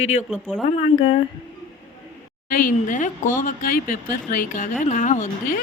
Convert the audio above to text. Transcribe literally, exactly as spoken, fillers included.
வீடியோக்குள்ளே போகலாம் வாங்க. இந்த கோவக்காய் பெப்பர் ஃப்ரைக்காக நான் வந்து.